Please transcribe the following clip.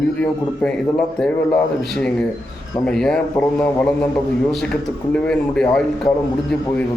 உயிரையும் கொடுப்பேன். இதெல்லாம் தேவையில்லாத விஷயங்க. நம்ம ஏன் பிறந்தோம் வளர்ந்தோன்றதை யோசிக்கிறதுக்குள்ளவே நம்முடைய ஆயுள் காலம் முடிஞ்சு போயிடுது.